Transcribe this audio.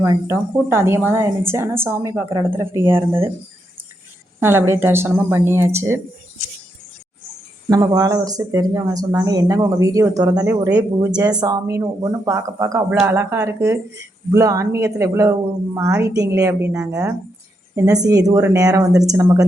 வந்துட்டோம். கூட்டம் அதிகமாக தான் இருந்துச்சு. ஆனால் சாமி பார்க்குற இடத்துல ஃப்ரீயாக இருந்தது. நல்லபடியாக தரிசனமும் பண்ணியாச்சு. நம்ம ஃபாலோவர்ஸு தெரிஞ்சவங்க சொன்னாங்க, என்னங்க உங்கள் வீடியோ திறந்தாலே ஒரே பூஜை சாமின்னு ஒவ்வொன்றும் பார்க்க பார்க்க அவ்வளோ அழகாக இருக்குது, இவ்வளோ ஆன்மீகத்தில் இவ்வளோ மாறிட்டீங்களே அப்படின்னாங்க. என்ன செய்ய, இது ஒரு நேரம் வந்துருச்சு நமக்கு.